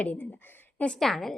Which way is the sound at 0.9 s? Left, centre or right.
Centre.